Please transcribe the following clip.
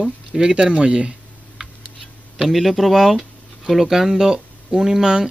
Le voy a quitar el muelle. También lo he probado colocando un imán.